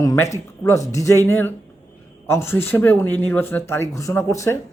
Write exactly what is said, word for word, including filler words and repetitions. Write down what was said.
Meticulous ডিজাইনের অংশ হিসেবে উনি নির্বাচনের তারিখ ঘোষণা করছে।